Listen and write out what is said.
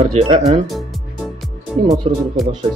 Bardziej EN i moc rozruchowa.